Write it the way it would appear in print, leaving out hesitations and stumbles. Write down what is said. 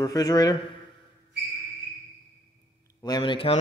Refrigerator, laminate counter.